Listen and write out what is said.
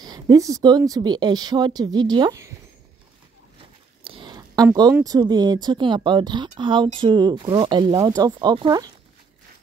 This is going to be a short video. I'm going to be talking about how to grow a lot of okra.